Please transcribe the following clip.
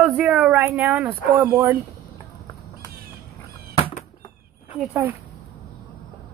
0 right now on the scoreboard. Your turn.